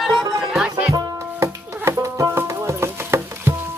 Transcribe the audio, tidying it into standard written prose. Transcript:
আসেন।